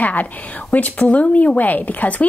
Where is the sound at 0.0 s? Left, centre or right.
Left.